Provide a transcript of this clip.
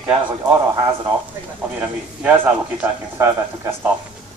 El, hogy arra a házra, amire mi jelzáloghitelként felvettük ezt a